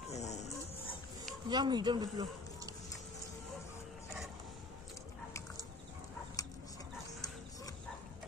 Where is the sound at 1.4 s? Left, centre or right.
Centre.